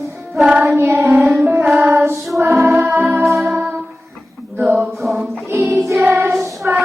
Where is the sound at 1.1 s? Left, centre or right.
Centre.